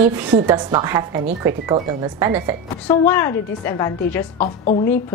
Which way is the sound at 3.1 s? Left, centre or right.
Centre.